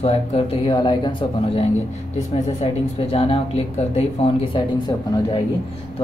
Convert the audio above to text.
Swipe करते ही all icons open हो जाएंगे, जिसमें से सेटिंग्स पे जाना और क्लिक करते ही फ़ोन की सेटिंग्स ओपन हो जाएगी। तो।